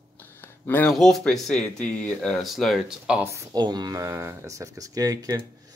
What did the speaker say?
Mijn hoofd-PC die sluit af om, eens even kijken.